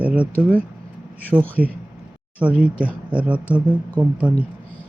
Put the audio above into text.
এর অর্থ হবে শোখে। শরিকা, এর অর্থ হবে কোম্পানি।